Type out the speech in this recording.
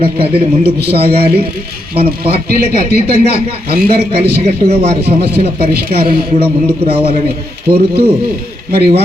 కదిలి ముందుకు సాగాలి. మనం పార్టీలకు అతీతంగా అందరూ కలిసికట్టుగా వారి సమస్యల పరిష్కారానికి కూడా ముందుకు రావాలని కోరుతూ మరి.